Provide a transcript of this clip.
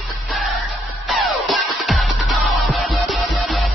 (no speech)